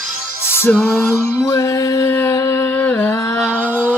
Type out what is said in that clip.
Somewhere.